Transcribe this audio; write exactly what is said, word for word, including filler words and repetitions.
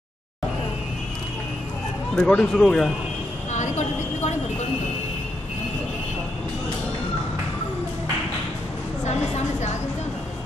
Recording शुरू हो गया है। हाँ, रिकॉर्डिंग रिकॉर्डिंग करो, रिकॉर्डिंग करो। सामने सामने से आगे जाओ ना।